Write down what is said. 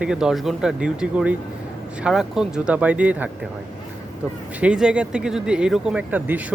থেকে 10 ঘন্টা ডিউটি করি, সারাক্ষণ জুতা পায়ে দিয়েই থাকতে হয়। তো সেই জায়গা থেকে যদি এরকম একটা দৃশ্য।